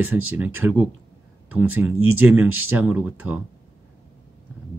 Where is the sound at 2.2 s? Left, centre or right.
Centre.